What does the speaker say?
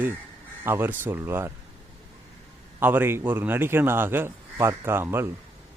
அவர் சொல்வார். அவரை ஒரு நடிகனாக பார்க்காமல்.